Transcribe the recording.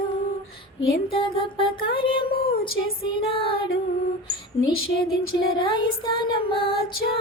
ఎంత గొప్ప కార్యము చేసినాడు, నిషేధించిన రాయి స్థానం మార్చాడు.